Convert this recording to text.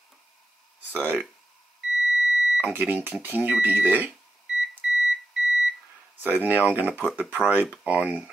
So I'm getting continuity there. So now I'm going to put the probe on.